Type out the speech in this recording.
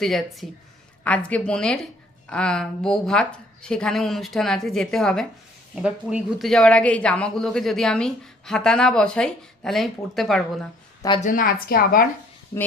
যাচ্ছি। আজকে বোনের বউ ভাত, সেখানে অনুষ্ঠান আছে, যেতে হবে। এবার পুরী ঘুরতে যাওয়ার আগে এই জামাগুলোকে যদি আমি হাতা না বসাই তাহলে আমি পরতে পারবো না। তার জন্য আজকে আবার।